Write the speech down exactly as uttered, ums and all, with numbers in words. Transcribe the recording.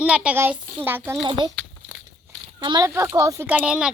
എന്നാട്ടോ guys ഉണ്ടാക്കുന്നത്. നമ്മളിപ്പോൾ coffee കടയിൽ.